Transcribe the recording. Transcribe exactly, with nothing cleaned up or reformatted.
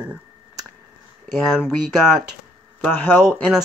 And we got the Hell in a